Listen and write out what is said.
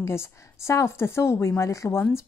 South to Tholwy, my little ones.